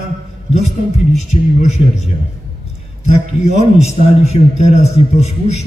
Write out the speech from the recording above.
Dostąpiliście miłosierdzia. Tak i oni stali się teraz nieposłuszni.